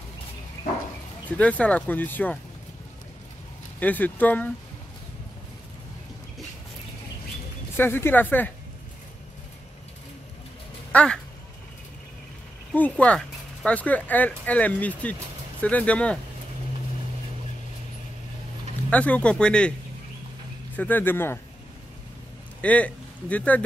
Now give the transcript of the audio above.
C'était ça la condition. Et cet homme, c'est ce qu'il a fait. Ah! Pourquoi? Parce que elle est mystique. C'est un démon. Est-ce que vous comprenez? C'est un démon. Et j'étais